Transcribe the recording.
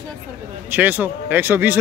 600, 120।